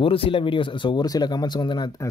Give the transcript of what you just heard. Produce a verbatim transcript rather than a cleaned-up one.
ஒரு சில videos, so ஒரு சில கமெண்ட்ஸ் வந்து நான்.